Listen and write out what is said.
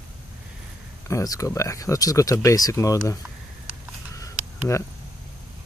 Let's go back. Let's just go to basic mode then. That.